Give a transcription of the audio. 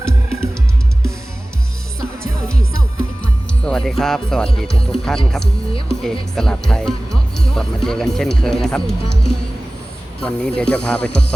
สาวเชอรี่เศร้าขายผัด สวัสดีครับ สวัสดีทุกท่านครับ เอกตลาดไทย กลับมาเจอกันเช่นเคยนะครับ วันนี้เดี๋ยวจะพาไปทดส